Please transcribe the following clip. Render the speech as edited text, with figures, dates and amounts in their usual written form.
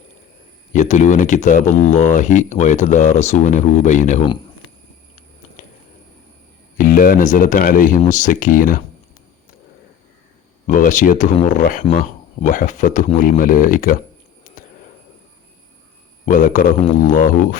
യത്ലൂന കിതാബല്ലാഹി വയതദാറസൂനഹു ബൈനഹും ഇല്ലാ നസലത അലൈഹിമുസ് സക്കീന വഗശിയത്തുഹുമുർ റഹ്മ വഹഫത്തുഹുമുൽ മലായിക വദക്കറഹുമുല്ലാഹു.